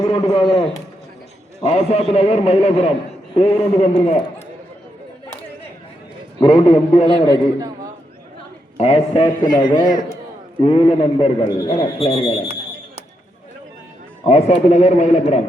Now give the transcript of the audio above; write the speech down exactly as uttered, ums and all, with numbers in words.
கிரவுண்டுக்கு வாங்க. ஆசாத் நகர் மயிலபுரம் ஏ கிரவுண்டுக்கு வந்துருங்க. கிரவுண்டு எம்டியா தான் கிடக்கு. ஆசாத் நகர் ஏழு நண்பர்கள் பிளேயர்களை. ஆசாத் நகர் மயிலபுரம்.